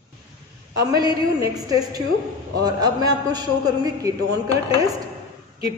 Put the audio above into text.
अब मैं ले रही हूँ next test tube और अब मैं आपको शो करूँगी कीटोन का टेस्ट।